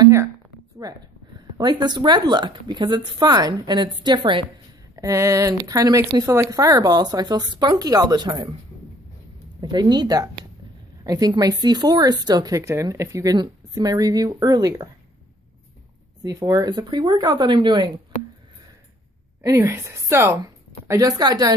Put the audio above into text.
My hair, it's red. I like this red look because it's fun and it's different and kind of makes me feel like a fireball, so I feel spunky all the time. Like I need that. I think my C4 is still kicked in if you didn't see my review earlier. C4 is a pre-workout that I'm doing. Anyways, so I just got done.